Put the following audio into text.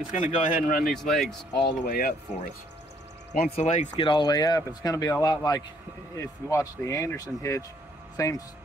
It's going to go ahead and run these legs all the way up for us. Once the legs get all the way up, it's going to be a lot like if you watch the Anderson hitch, same.